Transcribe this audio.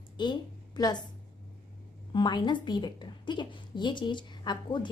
A plus minus B vector, ठीक है। ये चीज आपको।